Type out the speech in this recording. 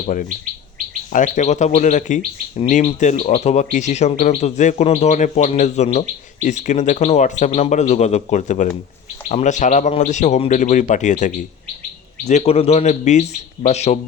পারেন। আরেকটা কথা বলে রাখি, নিম তেল অথবা কৃষি সংক্রান্ত যে কোনো ধরনের পণ্যের জন্য স্ক্রিনে দেখানো হোয়াটসঅ্যাপ নাম্বারে যোগাযোগ করতে পারেন। আমরা সারা বাংলাদেশে হোম ডেলিভারি পাঠিয়ে থাকি। যে কোনো ধরনের বীজ বা সবজি।